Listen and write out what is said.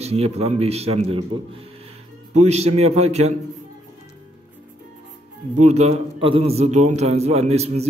için yapılan bir işlemdir bu. Bu işlemi yaparken burada adınızı, doğum tarihinizi ve anne isminizi